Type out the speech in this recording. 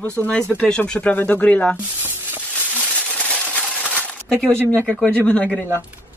Po prostu najzwyklejszą przyprawę do grilla. Takiego ziemniaka kładziemy na grilla.